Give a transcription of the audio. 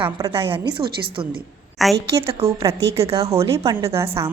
సాంప్రదాయాన్ని సూచిస్తుంది. ఐక్యతకు ప్రతీకగా హోలీ పండుగ.